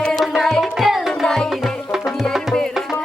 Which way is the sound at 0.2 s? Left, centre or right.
Centre.